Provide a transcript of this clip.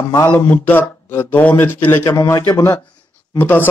Ma'lum muddat davom etib kelayotgan muammoki, buni.